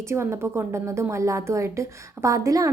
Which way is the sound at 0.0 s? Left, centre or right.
Right.